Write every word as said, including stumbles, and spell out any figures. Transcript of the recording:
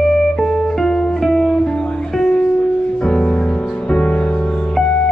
(no speech)